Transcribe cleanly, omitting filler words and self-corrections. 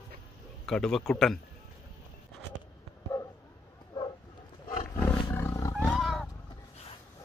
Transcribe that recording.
കടുവക്കുട്ടൻ.